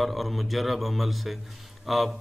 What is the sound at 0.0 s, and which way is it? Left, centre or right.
A man's voice, centre.